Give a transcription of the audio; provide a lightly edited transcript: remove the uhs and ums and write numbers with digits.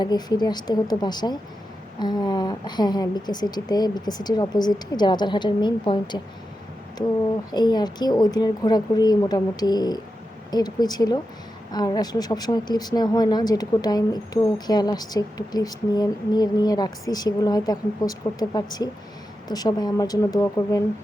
আগে ফিরে আসতে হতো বাসায়। হ্যাঁ, বিকে সিটিতে, বিকে সিটির অপোজিটে, রাজারহাটের মেইন পয়েন্টে। তো এই আর কি, ওই দিনের ঘোরাঘুরি মোটামুটি এটুকুই ছিল। আর আসলে সবসময় ক্লিপস নেওয়া হয় না, যেটুকু টাইম একটু খেয়াল আসছে একটু ক্লিপস নিয়ে নিয়ে নিয়ে রাখছি, সেগুলো হয়তো এখন পোস্ট করতে পারছি। তো সবাই আমার জন্য দোয়া করবেন।